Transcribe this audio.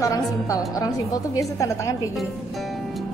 Orang simpel. Orang simpel tuh biasa tanda tangan kayak gini.